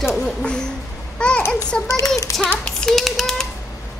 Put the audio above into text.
Don't let me. And somebody taps you there.